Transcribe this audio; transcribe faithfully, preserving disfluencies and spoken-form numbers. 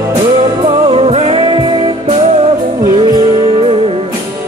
Purple rain, purple rain.